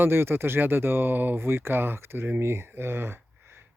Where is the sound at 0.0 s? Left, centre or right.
Right.